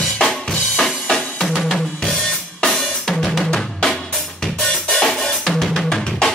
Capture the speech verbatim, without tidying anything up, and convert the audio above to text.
(no speech)